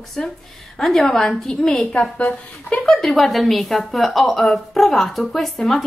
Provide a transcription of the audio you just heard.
Andiamo avanti, make up. Per quanto riguarda il make up ho provato queste matite.